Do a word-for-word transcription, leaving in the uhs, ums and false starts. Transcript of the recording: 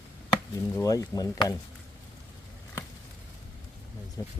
ริมรั้วอีกเหมือนกัน ใบชะ